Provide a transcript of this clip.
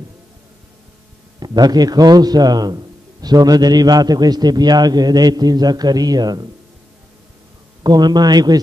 Da che cosa sono derivate queste piaghe dette in Zaccaria? Come mai queste